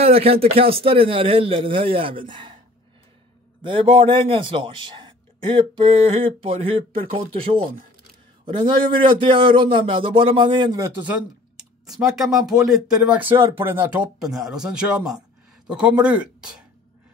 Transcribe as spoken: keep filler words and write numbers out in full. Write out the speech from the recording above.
Jag kan inte kasta den här heller, den här jäveln. Det är Barnängens Lars. Hyper, hyper, hyperkortison. Och den har ju vi röt i öronen med. Då borrar man in, vet du. Sen smackar man på lite Revaxör på den här toppen här. Och sen kör man. Då kommer det ut.